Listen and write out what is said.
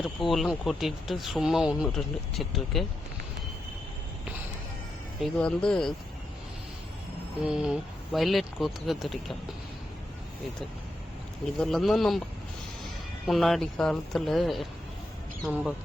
பூவெல்லாம் கொட்டிட்டு சும்மா ஒன்று ரெண்டு வச்சிட்ருக்கு. இது வந்து வயலட் கொத்து கத்திரிக்காய். இதெல்லாம் தான் நம்ம முன்னாடி காலத்தில் நம்ம.